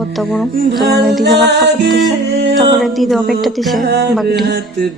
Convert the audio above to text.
করুম। তো দিদা কাটতা করতেছে, তারপরে দিদাও কাটটা দিছে বাকিটি।